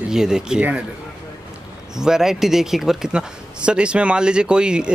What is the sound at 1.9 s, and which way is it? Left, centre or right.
Speech, centre.